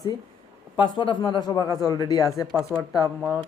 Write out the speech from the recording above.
Password আপনারা সবার কাছে অলরেডি আছে। পাসওয়ার্ডটা আমার।